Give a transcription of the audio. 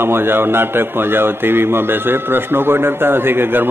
જાઓ, નાટકમાં જાઓ, ટીવીમાં બેસો, એ પ્રશ્નો કોઈ નડતા નથી કે ઘરમાં.